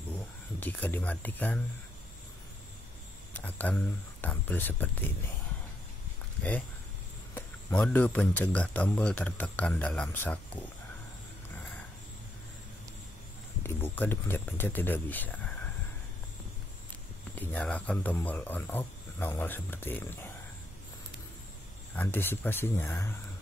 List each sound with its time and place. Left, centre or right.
0.1 s speech: centre
3.3 s speech: centre
7.3 s speech: centre
13.6 s speech: centre
17.4 s speech: centre
21.9 s speech: centre